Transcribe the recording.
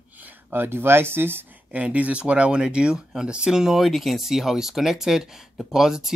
devices, and this is what I want to do. On the solenoid, you can see how it's connected, the positive.